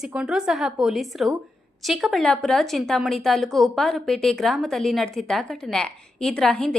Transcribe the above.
ಸಹ ಪೊಲೀಸರು. ಚಿಕ್ಕಬಳ್ಳಾಪುರ ಚಿಂತಾಮಣಿ ತಾಲೂಕು ಉಪ್ಪಾರಪೇಟೆ ಗ್ರಾಮದಲ್ಲಿ ನಡೆದಿದ್ದ ಘಟನೆ. ಇದರ ಹಿಂದೆ.